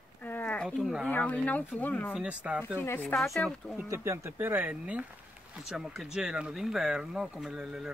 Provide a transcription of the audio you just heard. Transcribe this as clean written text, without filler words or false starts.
In autunno, in fine estate, autunno. Sono tutte piante perenni, diciamo che gelano d'inverno, come le